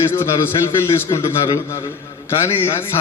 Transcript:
తీస్తున్నారు, సెల్ఫీలు తీసుకుంటున్నారు. కానీ.